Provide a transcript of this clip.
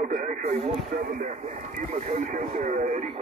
Delta X-ray 17 there. Give him a close out there, Eddie.